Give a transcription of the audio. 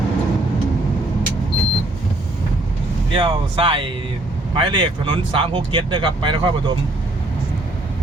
เลี้ยวซ้าย หมายเลขถนน367นะครับ ไปนครปฐม